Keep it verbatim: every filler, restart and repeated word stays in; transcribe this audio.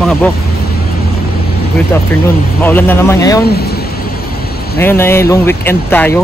Mga bok. Good afternoon. Maulan na naman ngayon. Ngayon ay long weekend tayo.